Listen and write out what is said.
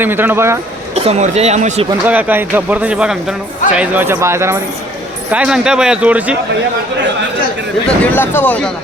मित्रांनो बघा, समोरच्या या म्हशी पण बघा, काय जबरदस्त आहे बघा मित्रांनो चाळीसगावच्या बाजारामध्ये. काय सांगताय भैया जोडची? त्यांचा 1.5 लाखचा भाव आहे दादा.